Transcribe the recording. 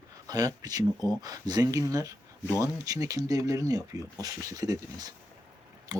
Hayat biçimi o. Zenginler doğanın içinde kendi evlerini yapıyor. O sosyete dediğiniz. O